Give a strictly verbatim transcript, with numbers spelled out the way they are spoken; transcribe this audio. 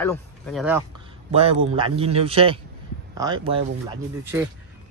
Luôn cả nhà thấy không? Bê vùng lạnh zin theo xe. Đấy, bê vùng lạnh zin theo xe.